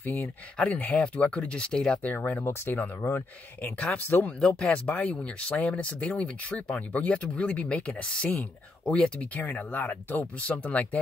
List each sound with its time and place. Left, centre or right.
0.7 s speech: left
2.0 s speech: left
2.4 s speech: left
3.9 s speech: left
4.4 s speech: centre
4.8 s speech: left
10.4 s speech: left